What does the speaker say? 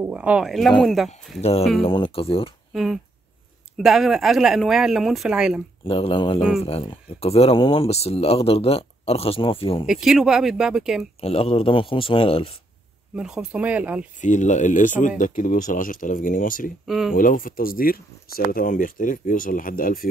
الليمون ده. ده الليمون الكافيار. ده أغلى أنواع الليمون في العالم. ده أغلى أنواع الليمون في العالم، الكافيار عموما، بس الأخضر ده ارخص نوع فيهم. الكيلو بقى بيتباع بكام؟ الأخضر ده من 500 ل 1000. من 500 ل 1000. في الأسود ده الكيلو بيوصل 10000 جنيه مصري. ولو في التصدير السعر طبعا بيختلف، بيوصل لحد 1000.